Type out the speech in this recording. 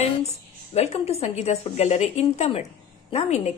Friends, welcome to Sangeetha's Food Gallery in Tamil. நாம் இன்னைக்கு